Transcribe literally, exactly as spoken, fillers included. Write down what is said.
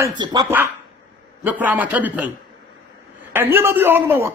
Nti papa me kura maka bi pɛn. Nneɛma bi wɔ hɔnom a.